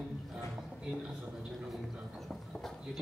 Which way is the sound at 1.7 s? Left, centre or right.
Centre.